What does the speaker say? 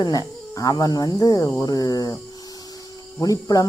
இருந்தேன். அவன் வந்து ஒரு ஒளிப்புலம்.